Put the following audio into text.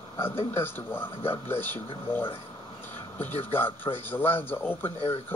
I think that's Dewana. God bless you. Good morning. We give God praise. The lines are open. Area